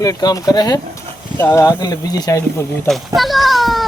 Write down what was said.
કામ કરે છે. તો હવે આગળ બીજી સાઈડ ઉપર જોતા.